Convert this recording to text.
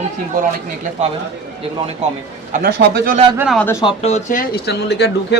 Simple অনেক necklace পাবেন যেগুলো অনেক কমে। আপনার শপে চলে আসবেন। আমাদের শপটা হচ্ছে ইস্টার্ন মল্লিকা ঢুকে।